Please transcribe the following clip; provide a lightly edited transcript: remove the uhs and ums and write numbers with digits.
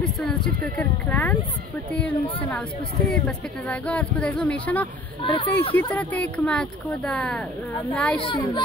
V bistvu na začetku je kar klanec, potem se malo spusti, pa spet nazaj gor, tako da je zelo mešano. Precej hitra tekma, tako da mlajšim.